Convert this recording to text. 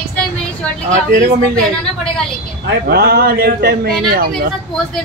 Next time मेरी shirt लेके आऊंगी, हाँ, तेरे को मिल जाएगी। पहनाना पड़ेगा लेकिन। हाँ, नेक्स्ट टाइम मैं नहीं आऊंगा। पहना के मेरे साथ पोज देना।